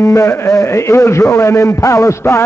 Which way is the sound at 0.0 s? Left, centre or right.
Left.